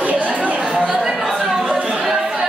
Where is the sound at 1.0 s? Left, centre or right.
Centre.